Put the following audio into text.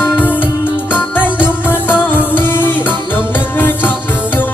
តែយំម្ដងនេះខ្ញុំនឹងឈប់យំ។